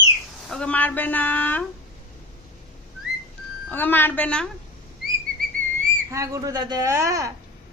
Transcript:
ওকে মারবে না, ওকে মারবে না। হ্যাঁ গুডু দাদা।